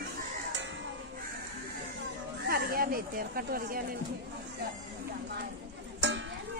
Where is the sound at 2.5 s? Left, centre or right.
Right.